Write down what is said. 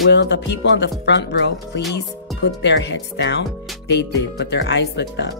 Will the people in the front row please put their heads down? They did, but their eyes looked up.